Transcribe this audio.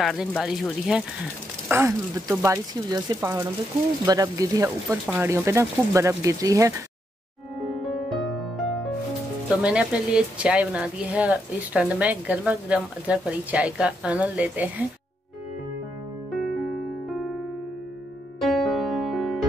4 दिन बारिश हो रही है, तो बारिश की वजह से पहाड़ों पे खूब बर्फ़ गिर रही है, ऊपर पहाड़ियों पे ना खूब बर्फ़ गिर रही है। तो मैंने अपने लिए चाय बना दी है। इस ठंड में गर्मा गर्म अदरक वाली चाय का आनंद लेते हैं।